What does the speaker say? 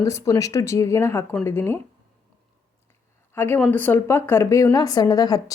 ಒಂದು ಸ್ಪೂನಷ್ಟು ಜೀರಿಗೆನ ಹಾಕ್ಕೊಂಡಿದ್ದೀನಿ. ಹಾಗೆ ಒಂದು ಸ್ವಲ್ಪ ಕರಿಬೇವನ್ನ ಸಣ್ಣದಾಗಿ ಹಚ್ಚಿ.